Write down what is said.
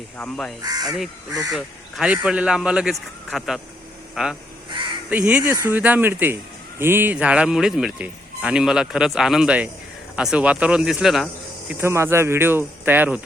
आंबा आहे, अनेक लोक खाली पडलेला आंबा लगेच खातात. हा, तर ही जी सुविधा मिळते ही झाडांमुळेच मिळते आणि मला खरंच आनंद आहे. असं वातावरण दिसलं ना, तिथं माझा व्हिडिओ तयार होतो.